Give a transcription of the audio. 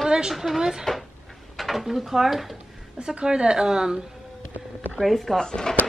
Over there she's playing with a blue car. That's a car that Grace got.